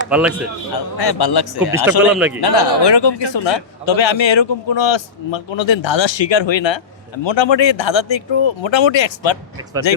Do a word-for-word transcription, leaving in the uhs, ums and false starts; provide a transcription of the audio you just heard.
ভালো লাগছে? হ্যাঁ, ভালো লাগছে। আসলে- খুব disturb করলাম নাকি? না না, ওইরকম কিছু না। তবে আমি এরকম কোনো কোনোদিন ধাঁধার শিকার হই না। আমি মোটামুটি ধাঁধাতে একটু মোটামুটি এক্সপার্ট। Expert। যে।